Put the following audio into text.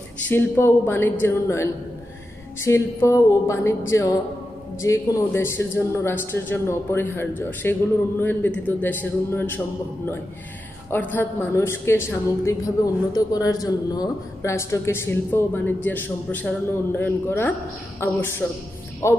শিল্প ও বাণিজ্যের উন্নয়ন। শিল্প ও বাণিজ্য যে কোনো দেশের জন্য, রাষ্ট্রের জন্য অপরিহার্য। সেগুলোর উন্নয়ন ব্যতীত দেশের উন্নয়ন সম্ভব নয়। অর্থাৎ মানুষকে সামগ্রিকভাবে উন্নত করার জন্য রাষ্ট্রকে শিল্প ও বাণিজ্যের সম্প্রসারণ ও উন্নয়ন করা আবশ্যক।